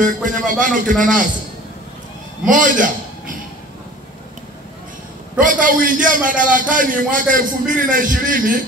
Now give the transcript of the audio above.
Kwenye mabano Kinanasy. Moja, toka uingia madarakani mwaka 2020.